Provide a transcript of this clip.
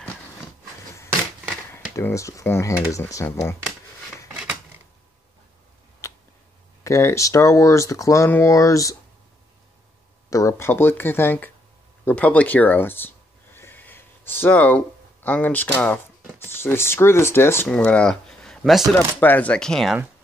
Doing this with one hand isn't simple. Okay, Star Wars, The Clone Wars, The Republic, I think. Republic Heroes. So, I'm just gonna screw this disc, and we're gonna mess it up as bad as I can.